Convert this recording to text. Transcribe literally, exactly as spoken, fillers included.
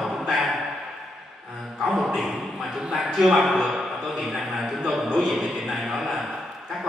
Chúng ta à, có một điểm mà chúng ta chưa bằng được, và tôi nghĩ rằng là chúng tôi cũng đối diện với chuyện này, đó là các.